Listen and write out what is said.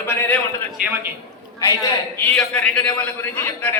అనేదే ఉండదు చీమకి. అయితే ఈ యొక్క రెండు నెమల గురించి చెప్తాడు.